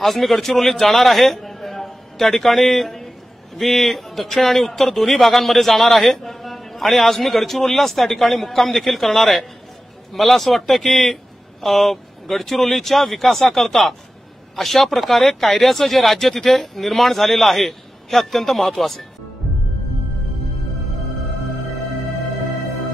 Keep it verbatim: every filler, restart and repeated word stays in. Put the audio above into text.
आज मी गडचिरोलीत जाणार आहे. त्या ठिकाणी मी दक्षिण आणि उत्तर दोन्ही भागांमध्ये जाणार आहे आणि आज मी गडचिरोलीलाच त्या ठिकाणी मुक्काम देखील करणार आहे. मला असं वाटतं की गडचिरोलीच्या विकासाकरता अशा प्रकारे कायद्याचं जे राज्य तिथे निर्माण झालेलं आहे हे अत्यंत महत्वाचं आहे.